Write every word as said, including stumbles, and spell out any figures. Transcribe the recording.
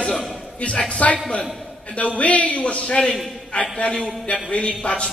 His excitement and the way he was sharing, I tell you, that really touched.